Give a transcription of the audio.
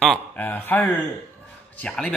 还是家里边。